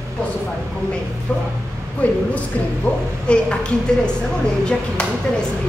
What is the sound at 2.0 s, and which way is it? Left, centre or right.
Speech, centre.